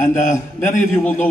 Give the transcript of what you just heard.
And many of you will know.